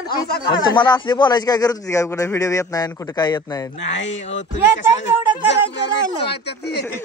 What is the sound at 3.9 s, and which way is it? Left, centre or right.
Speech, left.